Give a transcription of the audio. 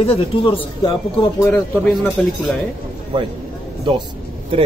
De Tudors, ¿a poco va a poder actuar bien en una película, eh? Bueno, 2, 3.